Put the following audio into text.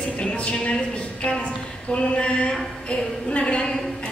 Internacionales mexicanas, con una gran